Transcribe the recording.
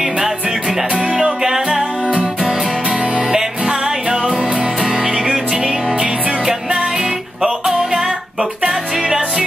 まずくなるのかな。恋愛の入り口に気づかない方が僕たちらし。